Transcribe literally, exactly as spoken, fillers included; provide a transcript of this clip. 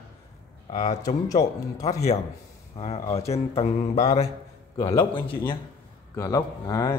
À, chống trộm thoát hiểm à, ở trên tầng ba đây, cửa lốc anh chị nhé, cửa lốc. Đấy.